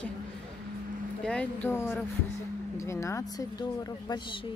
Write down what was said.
5 долларов, 12 долларов большие.